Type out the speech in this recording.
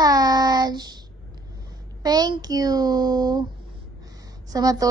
Thank you. Sa.